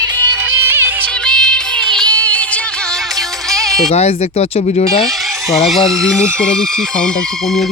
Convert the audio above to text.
তো গাইস, দেখতে পাচ্ছ ভিডিওটা। তো আর একবার রিমুভ করে দিচ্ছি, সাউন্ডটা একটু কমিয়ে।